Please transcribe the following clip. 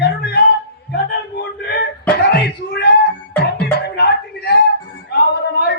கருணையால் கடல் மூன்று கரை சூழ தமிழ் நாட்டிலே காவலனாய்.